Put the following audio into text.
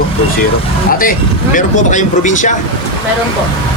2-0. Ate, meron po ba kayong probinsya? Meron po.